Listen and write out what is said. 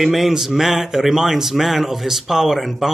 Reminds man of his power and